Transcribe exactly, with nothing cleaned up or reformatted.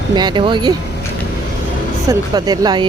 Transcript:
ಮೇಲೆ ಹೋಗಿ ಸ್ವಲ್ಪ ಅದೆಲ್ಲ.